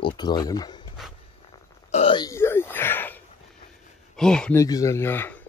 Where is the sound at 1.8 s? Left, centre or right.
Left; by 3.2 s centre.